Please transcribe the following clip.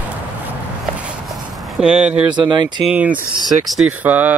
And here's a 1965